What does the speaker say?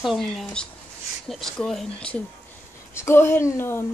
Hold on, guys. Let's go ahead and.